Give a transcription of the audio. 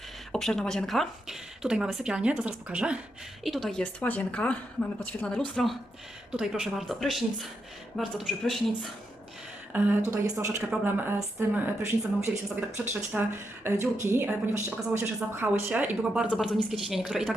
Obszerna łazienka. Tutaj mamy sypialnię, to zaraz pokażę. I tutaj jest łazienka, mamy podświetlane lustro. Tutaj proszę bardzo prysznic, bardzo duży prysznic. Tutaj jest troszeczkę problem z tym prysznicem, my musieliśmy sobie tak przetrzeć te dziurki, ponieważ okazało się, że zapchały się i było bardzo, bardzo niskie ciśnienie, które i tak